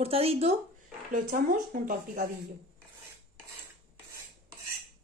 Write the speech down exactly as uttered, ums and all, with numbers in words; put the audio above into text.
Cortadito, lo echamos junto al picadillo.